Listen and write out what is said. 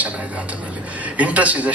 ಚೆನ್ನಾಗಿದೆ. ಅದರಲ್ಲಿ ಇಂಟ್ರೆಸ್ಟ್ ಇದೆ.